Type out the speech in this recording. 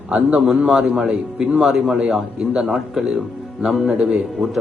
அந்த முன்மாரி மழை பின்மாரி மழையா இந்த நாட்களிலும் நம் நடுவே.